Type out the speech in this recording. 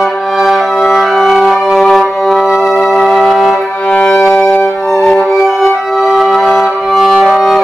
(no speech)